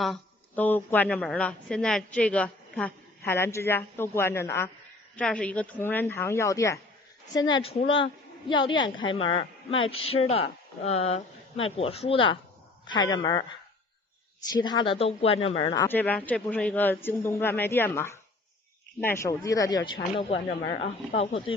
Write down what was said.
啊，都关着门了。现在这个看海澜之家都关着呢啊。这是一个同仁堂药店，现在除了药店开门，卖吃的，卖果蔬的开着门，其他的都关着门了啊。这边这不是一个京东专卖店吗？卖手机的地儿全都关着门啊，包括对。